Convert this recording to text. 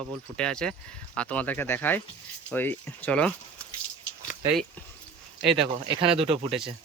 ফুল ফুটে আছে। আর তোমাদেরকে দেখাই, ওই চলো, এই এই দেখো এখানে দুটো ফুটেছে।